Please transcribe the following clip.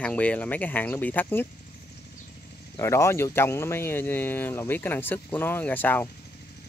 Hàng bìa là mấy cái hàng nó bị thắt nhất. Rồi đó vô trong nó mới là biết cái năng suất của nó ra sao.